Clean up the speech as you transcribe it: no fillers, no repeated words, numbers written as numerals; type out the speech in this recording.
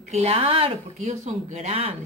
Claro, porque ellos son grandes.